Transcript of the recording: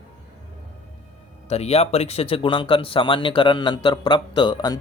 तर या परीक्षेचे गुणांकन सामान्यकरण नंतर प्राप्त.